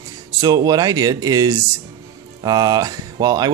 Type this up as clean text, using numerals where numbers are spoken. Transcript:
So what I did is, well, I